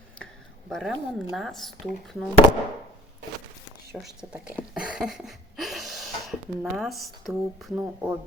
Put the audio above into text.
Беремо наступну. Що ж це таке? Наступну.